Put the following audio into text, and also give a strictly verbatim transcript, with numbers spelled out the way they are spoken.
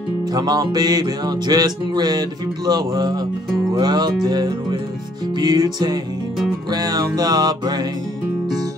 Come on, baby, all dressed in red. If you blow up, we're all dead with butane around our brains.